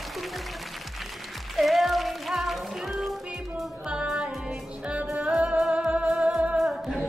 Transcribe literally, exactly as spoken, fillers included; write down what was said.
Tell me how two people find each other.